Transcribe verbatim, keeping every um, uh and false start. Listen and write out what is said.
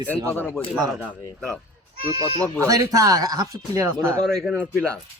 এখন কথাটা বলছি। মারো। দাঁড়াও, তুমি ক- তোমাকে বোঝাও। আচ্ছা, এটা থাক, half shoot clear. মনে করো এখানে আমার পিলার।